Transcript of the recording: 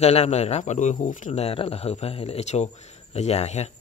Cây lam này ráp vào đuôi Husqvarna rất là hợp ha, hay là Echo nó dài ha.